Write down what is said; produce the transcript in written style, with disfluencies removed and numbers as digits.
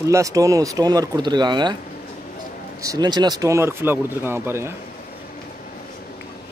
ஃபுல்லாக stone work கொடுத்துருக்காங்க. சின்ன சின்ன ஸ்டோன் ஒர்க் ஃபுல்லாக கொடுத்துருக்காங்க பாருங்கள்.